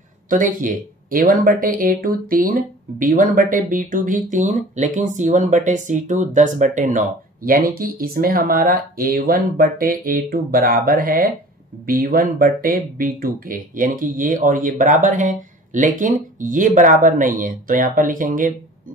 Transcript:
तो देखिए a1 बटे a2 3, b1 बटे b2 भी 3, लेकिन c1 बटे c2 10 बटे 9, यानी कि इसमें हमारा a1 बटे a2 बराबर है b1 बटे b2 के, यानी कि ये और ये बराबर हैं, लेकिन ये बराबर नहीं है। तो यहाँ पर लिखेंगे।